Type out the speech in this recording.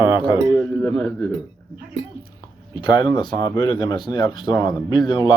Yakarım. Öyle demez diyor. Mikail'in de sana böyle demesini yakıştıramadım. Bildiğin.